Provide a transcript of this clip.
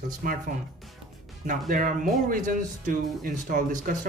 Smartphone. Now there are more reasons to install this custom